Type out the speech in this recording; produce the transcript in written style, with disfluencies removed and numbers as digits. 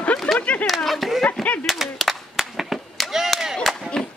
Look at him. I can't do it. Yeah.